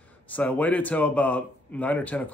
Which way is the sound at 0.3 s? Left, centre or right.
Centre.